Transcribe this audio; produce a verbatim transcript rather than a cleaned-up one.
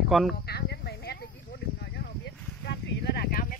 Con Có cao nhất mấy mét thì chị bố đừng nói cho họ biết. Đoàn thủy là đã cao mét.